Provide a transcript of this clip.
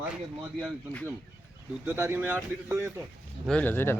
મારી મોદી આવી પણ કેમ દૂધ તો તારી મેં 8 લીટર દોયો તો. જોઈ લે, જોઈ લે.